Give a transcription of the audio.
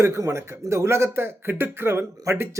அனைவருக்கும் வணக்கம். இந்த உலகத்தை கெடுக்கிறவன் படிச்ச.